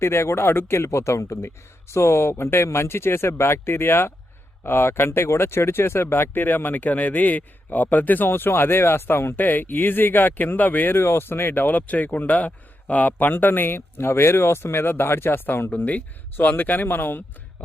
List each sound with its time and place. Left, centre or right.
0.0 s speech: left
15.7 s speech: left